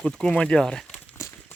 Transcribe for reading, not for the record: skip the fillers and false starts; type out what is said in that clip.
Кутку мадяри.